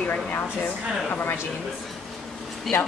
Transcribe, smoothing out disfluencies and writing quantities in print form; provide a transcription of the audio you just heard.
Right now too, over my jeans. No.